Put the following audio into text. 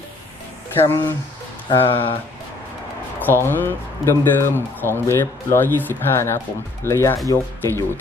แคม ของเดิมๆของเวฟ125 นะครับผมระยะยกจะอยู่